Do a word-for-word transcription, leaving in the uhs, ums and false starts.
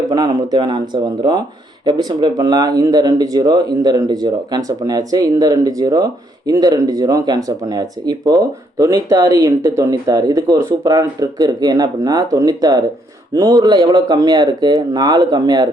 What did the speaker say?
பண்ணால் நம்மளுக்கு தேவையான ஆன்சர் வந்துடும். எப்படி சிம்பிளை பண்ணலாம்? இந்த ரெண்டு ஜீரோ, இந்த ரெண்டு ஜீரோ கேன்சல் பண்ணியாச்சு. இந்த ரெண்டு ஜீரோ, இந்த ரெண்டு ஜீரோ கேன்சல் பண்ணியாச்சு. இப்போது தொண்ணூத்தாறு இன்ட்டு தொண்ணூத்தாறு. இதுக்கு ஒரு சூப்பரான ட்ரிக் இருக்குது. என்ன அப்படின்னா, தொண்ணூத்தாறு நூறில் எவ்வளோ கம்மியாக இருக்குது? நாலு கம்மியாக இருக்குது.